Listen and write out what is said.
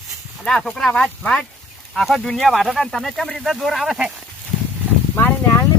અલ્યા છોકરા, વાત વાત આખો દુનિયા વાટે તને કેમ રીતે જોર આવે છે? મારે ન્યાલની.